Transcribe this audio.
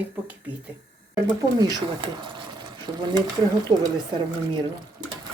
Покипіти. Треба помішувати, щоб вони приготувалися равномірно.